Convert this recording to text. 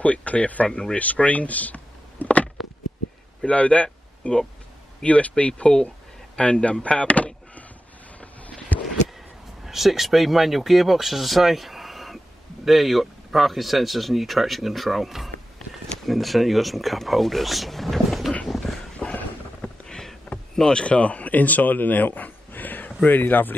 Quick clear front and rear screens. Below that we've got USB port and power point. 6-speed manual gearbox, as I say. There you got parking sensors and your traction control. In the centre you got some cup holders. Nice car, inside and out. Really lovely.